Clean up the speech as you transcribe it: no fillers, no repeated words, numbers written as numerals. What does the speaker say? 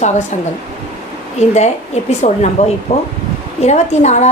சாகசங்கள். இந்த எபிசோடு நம்ம இப்போது 24.